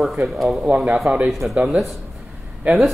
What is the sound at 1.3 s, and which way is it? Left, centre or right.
Speech, centre.